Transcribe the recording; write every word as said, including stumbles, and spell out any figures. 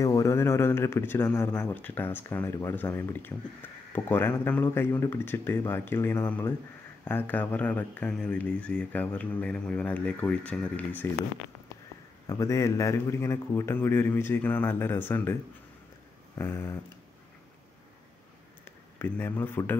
ഓരോന്നിനും ഓരോന്നിനും പിടിച്ചിടാന്ന് പറഞ്ഞാൽ കുറച്ച് ടാസ്ക്കാണ്, ഒരുപാട് സമയം പിടിക്കും. അപ്പോൾ കുറേ എണ്ണത്തിന് നമ്മൾ കൈ കൊണ്ട് പിടിച്ചിട്ട് ബാക്കിയുള്ളതിനെ നമ്മൾ ആ കവറടക്കം അങ്ങ് റിലീസ് ചെയ്യുക. കവറിലുള്ളതിനെ മുഴുവൻ അതിലേക്ക് ഒഴിച്ചങ്ങ് റിലീസ് ചെയ്തു. അപ്പോൾ ഇത് എല്ലാവരും കൂടി ഇങ്ങനെ കൂട്ടം കൂടി ഒരുമിച്ച് നിൽക്കണ നല്ല രസമുണ്ട്. പിന്നെ നമ്മൾ ഫുഡൊക്കെ.